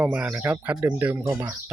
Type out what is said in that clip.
เข้ามานะครับ คัดเดิมๆเข้ามา